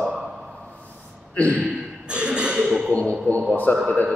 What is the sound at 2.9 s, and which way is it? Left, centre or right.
Speech, left.